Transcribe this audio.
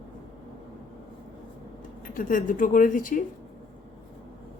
এটাতে দুটো করে দিচ্ছি।